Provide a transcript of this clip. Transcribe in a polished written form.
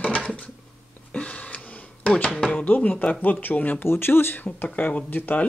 Очень неудобно. Так, вот что у меня получилось. Вот такая вот деталь.